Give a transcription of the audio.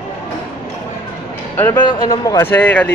Ano ba ano mo kasi?